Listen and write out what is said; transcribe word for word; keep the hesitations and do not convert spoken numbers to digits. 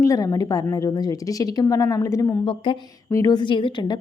Remedy പറഞ്ഞു തരുമെന്ന് ചോദിച്ചിട്ട്. ശരിക്കും പറഞ്ഞാൽ നമ്മളിതിന് മുമ്പൊക്കെ വീഡിയോസ് ചെയ്തിട്ടുണ്ട്.